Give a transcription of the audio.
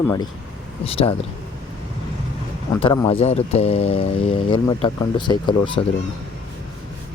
ಮಾಡಿ ಇಷ್ಟ ಆದರೆ. ಒಂಥರ ಮಜಾ ಇರುತ್ತೆ ಹೆಲ್ಮೆಟ್ ಹಾಕ್ಕೊಂಡು ಸೈಕಲ್ ಓಡಿಸೋದ್ರೂ.